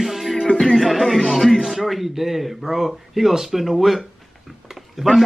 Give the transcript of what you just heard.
The things I done in the streets. Sure he dead, bro. He gonna spin the whip. If I